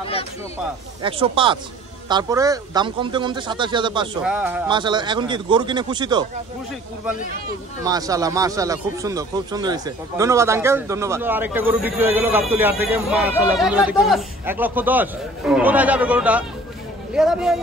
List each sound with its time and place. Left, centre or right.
0.0 s a sound: left
1.0 s speech: centre
4.2 s speech: centre
4.6 s speech: centre
7.8 s speech: centre